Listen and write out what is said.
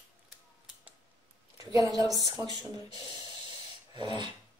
Çok eğlenceli, sıkmak istiyorum böyle.